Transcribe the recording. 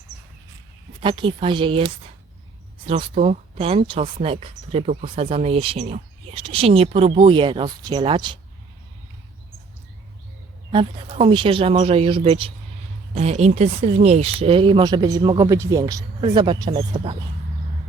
W takiej fazie jest wzrostu ten czosnek, który był posadzony jesienią. Jeszcze się nie próbuje rozdzielać. A wydawało mi się, że może już być intensywniejszy i mogą być większy. Ale zobaczymy, co dalej.